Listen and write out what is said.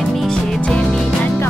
Share చేయండి and.